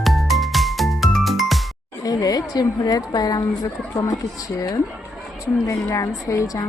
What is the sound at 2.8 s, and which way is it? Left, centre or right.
Speech, left.